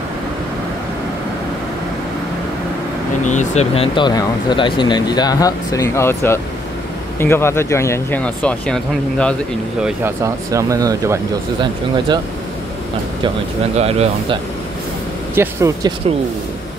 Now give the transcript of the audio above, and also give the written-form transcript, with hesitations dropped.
101视频豆太红色带新人机大号402车，英格发车9沿线啊，刷线的通勤车是106下上，13分钟993全开车，啊，97分钟爱路红站，结束结束。